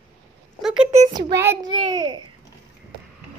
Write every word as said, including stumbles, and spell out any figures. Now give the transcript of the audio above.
Look at this weather.